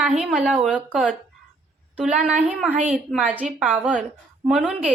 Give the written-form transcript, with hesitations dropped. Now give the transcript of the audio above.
नाही मला ओळखत, तुला नाही माहीत माझी पावर, म्हणून.